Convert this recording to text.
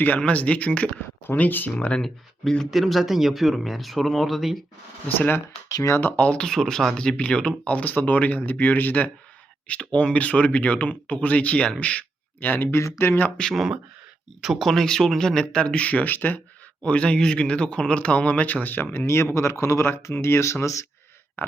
Gelmez diye. Çünkü konu eksiğim var. Hani bildiklerim zaten yapıyorum yani. Sorun orada değil. Mesela kimyada 6 soru sadece biliyordum. 6'sı da doğru geldi. Biyolojide işte 11 soru biliyordum. 9'a 2 gelmiş. Yani bildiklerimi yapmışım ama çok konu eksiği olunca netler düşüyor işte. O yüzden 100 günde de o konuları tamamlamaya çalışacağım. Niye bu kadar konu bıraktın diyorsanız.